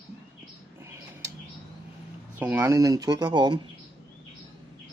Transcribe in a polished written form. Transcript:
ส่งงานอีกหนึ่งชุดครับผม